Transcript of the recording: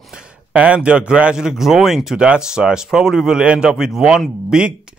And they're gradually growing to that size. Probably will end up with one big